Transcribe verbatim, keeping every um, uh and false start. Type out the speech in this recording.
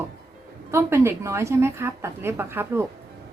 ต้องเป็นเด็กน้อยใช่ไหมครับ ตัดเล็บอะครับลูก